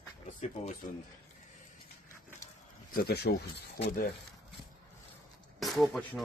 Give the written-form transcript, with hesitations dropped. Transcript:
Розсипалось он. Це те, що входить в топочну.